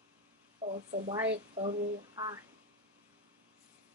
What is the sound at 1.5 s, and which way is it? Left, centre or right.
Speech, centre.